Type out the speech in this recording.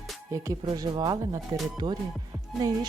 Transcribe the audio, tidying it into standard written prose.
які проживали на території нинішньої.